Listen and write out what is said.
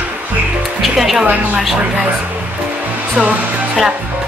Chicken shawarma nga siya, guys. So, sarap.